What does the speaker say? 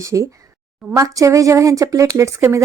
मागच्या वेळी जेव्हा ह्यांच्या प्लेटलेट्स कमी.